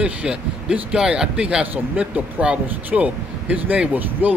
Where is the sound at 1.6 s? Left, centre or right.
Right.